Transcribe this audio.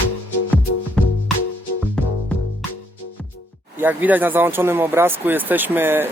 Jak widać na załączonym obrazku, jesteśmy